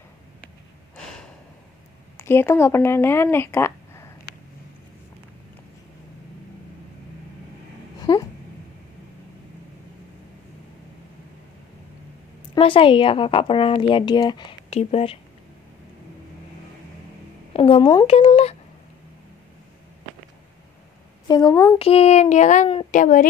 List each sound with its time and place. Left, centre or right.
2.1 s speech: centre
12.5 s speech: left
17.5 s a woman's voice: left
21.3 s a woman's voice: centre
21.7 s speech: left